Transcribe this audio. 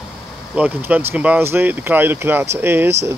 Welcome to Penticton Barnsley. The car you're looking at is